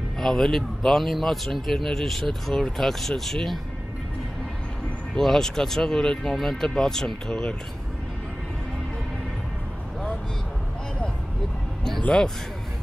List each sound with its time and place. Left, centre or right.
0.2 s a man's voice: centre
5.1 s a man's voice: centre